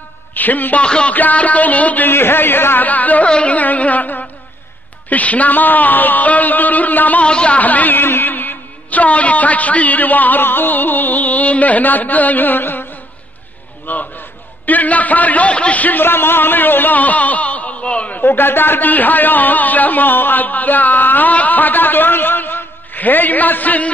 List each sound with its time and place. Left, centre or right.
0.3 s a man's voice: left
0.8 s a woman's voice: left
1.1 s a man's voice: left
2.0 s speech: left
2.9 s a man's voice: left
3.3 s a man's voice: left
7.2 s a woman's voice: left
7.5 s a man's voice: left
8.0 s a man's voice: left
13.8 s a sound: left
14.7 s a man's voice: left
15.8 s a man's voice: left
16.1 s speech: left
18.2 s a man's voice: left